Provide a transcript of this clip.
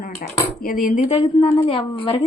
అనమాట. ఇది ఎందుకు తగ్గుతుంది అన్నది ఎవరికి.